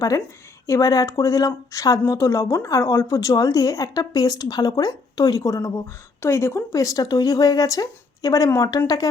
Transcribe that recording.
পারেন। এবারে অ্যাড করে দিলাম স্বাদ মতো লবণ আর অল্প জল দিয়ে একটা পেস্ট ভালো করে তৈরি করে নেবো। তো এই দেখুন পেস্টটা তৈরি হয়ে গেছে। এবারে মটনটাকে